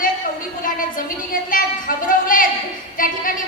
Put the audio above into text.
कवडी मुलाने जमिनी घेतल्यात, घाबरवलेत त्या ठिकाणी.